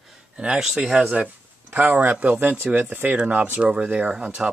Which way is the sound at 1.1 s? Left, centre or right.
Right.